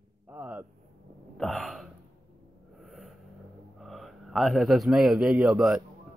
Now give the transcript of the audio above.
I just made a video, but.